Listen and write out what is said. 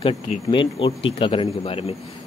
का ट्रीटमेंट और टीकाकरण के बारे में।